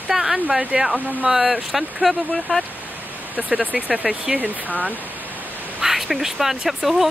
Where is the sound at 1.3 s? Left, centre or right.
Right.